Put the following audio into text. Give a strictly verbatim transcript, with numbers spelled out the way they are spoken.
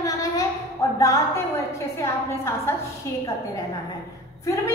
बनाना है और डालते हुए अच्छे से आपने साथ साथ शेक करते रहना है। फिर भी।